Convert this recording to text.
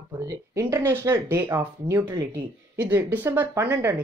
போகிறது international day of neutrality. இது December 12 அன்னைக்கு.